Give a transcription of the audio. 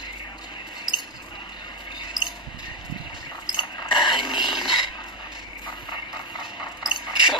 I mean,